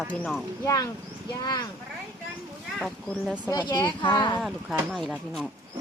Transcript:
พี่น้อง ย่างย่าง ขอบคุณและสวัสดีค่ะ ลูกค้ามาอีกแล้วพี่น้อง